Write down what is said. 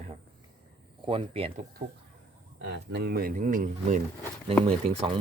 นะครับ ควรเปลี่ยนทุกๆ10,000ถึง10,000 10,000ถึง